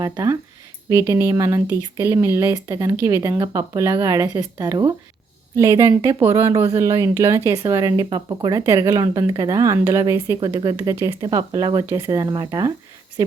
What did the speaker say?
తర్వాత వీటిని మనం తీసుకెళ్ళి మిల్లో వేస్తే కనుక ఈ విధంగా పప్పులాగా ఆడేసిస్తారు. లేదంటే పూర్వం రోజుల్లో ఇంట్లోనే చేసేవారండి పప్పు కూడా. తిరగలు ఉంటుంది కదా, అందులో వేసి కొద్ది కొద్దిగా చేస్తే పప్పులాగా వచ్చేసేది అనమాట. సో.